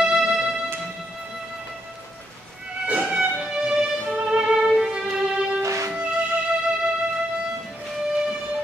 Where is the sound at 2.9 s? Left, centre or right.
Right.